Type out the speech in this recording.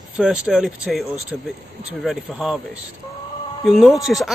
First early potatoes to be ready for harvest. You'll notice